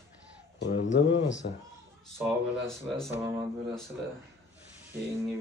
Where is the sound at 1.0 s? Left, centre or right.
Left.